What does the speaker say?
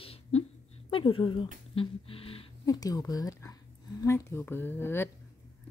ไม่ดู ดู ดู แมทธิวเบิร์ด แมทธิวเบิร์ด